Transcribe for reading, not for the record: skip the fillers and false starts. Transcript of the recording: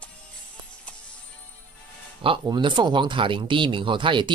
好，我们的凤凰塔林第一名哈，他也第。